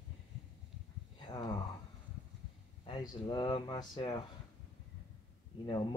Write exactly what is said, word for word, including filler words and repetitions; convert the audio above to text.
Oh, I used to love myself. You know.